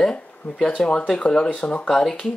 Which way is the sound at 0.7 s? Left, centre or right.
Left.